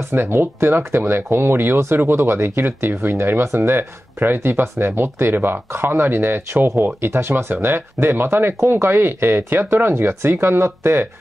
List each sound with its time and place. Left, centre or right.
0.0 s speech: right